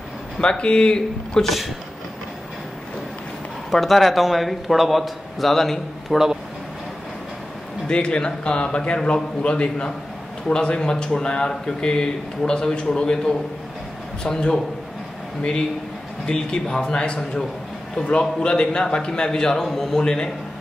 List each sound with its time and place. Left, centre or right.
0.4 s a man's voice: centre
1.4 s a man's voice: centre
3.7 s a man's voice: centre
7.9 s a man's voice: centre
16.3 s speech: centre
18.4 s speech: centre